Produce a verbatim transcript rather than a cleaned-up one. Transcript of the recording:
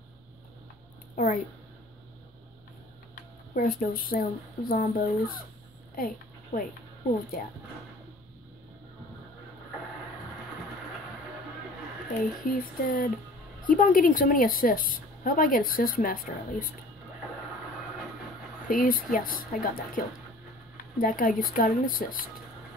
Alright. Where's those zombos? Hey, wait, what was that? Okay, he's dead. Keep on getting so many assists. I hope I get assist master at least. Please? Yes, I got that kill. That guy just got an assist.